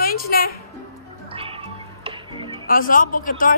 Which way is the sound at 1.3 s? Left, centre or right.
Centre.